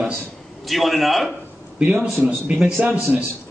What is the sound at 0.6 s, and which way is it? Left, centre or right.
Speech, centre.